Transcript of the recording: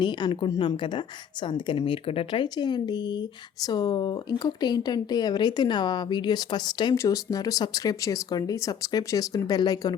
అనుకుంటున్నాం కదా. సో అందుకని మీరు కూడా ట్రై చేయండి. సో ఇంకొకటి ఏంటంటే, ఎవరైతే నా videos first time చూస్తున్నారో సబ్స్క్రైబ్ చేసుకోండి. సబ్స్క్రైబ్ చేసుకుని బెల్ ఐకాన్.